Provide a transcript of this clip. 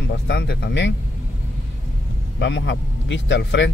Bastante también. Vamos a vista al frente.